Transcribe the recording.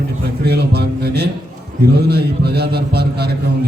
ప్రక్రియలో భాగంగానే ఈ రోజున ఈ ప్రజా దర్బార్ కార్యక్రమం.